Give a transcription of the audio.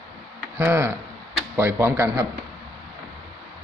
5 ปล่อยพร้อมกันครับ